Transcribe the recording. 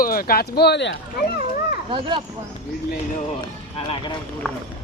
કાચબો લ્યા. આ લાકડા પૂરો.